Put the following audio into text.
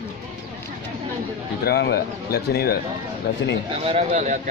Diterima, Mbak. Lihat sini, Mbak. Lihat sini. Kamera, Mbak, lihat.